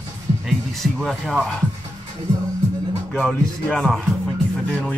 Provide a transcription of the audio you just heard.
ABC workout. Girl Luciana, thank you for doing all your